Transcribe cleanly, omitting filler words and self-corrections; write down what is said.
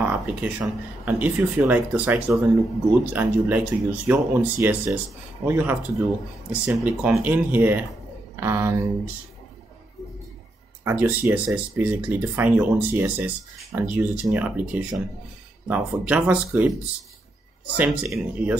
Application. And if you feel like the site doesn't look good and you'd like to use your own CSS, all you have to do is simply come in here and add your CSS, basically define your own CSS and use it in your application. Now for JavaScript, same thing, you